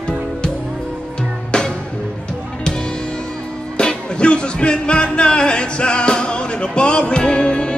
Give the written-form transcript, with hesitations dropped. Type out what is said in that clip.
I used to spend my nights out in a barroom.